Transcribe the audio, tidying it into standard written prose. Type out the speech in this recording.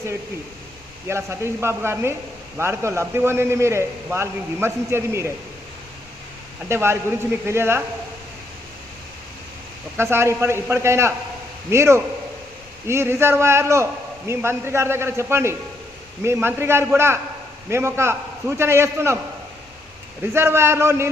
వ్యక్తి ఇలా సతీష్ బాబు గారిని వారితో లబ్ధి పొందింది మీరే, వారిని విమర్శించేది మీరే. అంటే వారి గురించి మీకు తెలియదా? ఒక్కసారి ఇప్పటికైనా మీరు ఈ రిజర్వాయర్లో మీ మంత్రి గారి దగ్గర చెప్పండి. మీ మంత్రి గారు కూడా మేము ఒక సూచన చేస్తున్నాం. రిజర్వాయర్లో నీళ్ళు.